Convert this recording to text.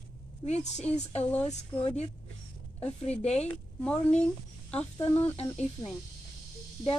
Which is always crowded every day, morning, afternoon, and evening. There